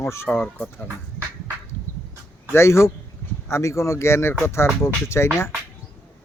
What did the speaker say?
সমস্যা হওয়ার কথা না। যাই হোক, আমি কোনো জ্ঞানের কথা আর বলতে চাই না।